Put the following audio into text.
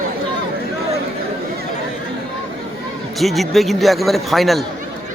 যে জিতবে কিন্তু একেবারে ফাইনাল।